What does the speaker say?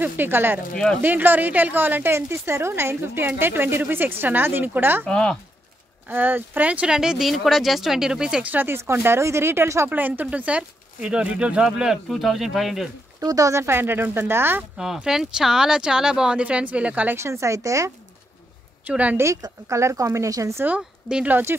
50 colour. దీంట్లో retail కావాలంటే ఎంత ఇస్తారు? 950 అంటే 20 రూపీస్ ఎక్స్ట్రానా దీనికి కూడా? ఫ్రెండ్స్ చూడండి, దీనికి కూడా just 20 rupees extra తీసుకుంటారు. ఇది రీటైల్ షాప్లో ఎంత ఉంటుంది సార్? ఇది రిటైల్ షాప్లో 2500. 2500 ఉంటుందా? ఫ్రెండ్స్ చాలా చాలా బాగుంది ఫ్రెండ్స్ వీళ్ళ కలెక్షన్స్ అయితే. చూడండి కలర్ కాంబినేషన్స్. దీంట్లో వచ్చి.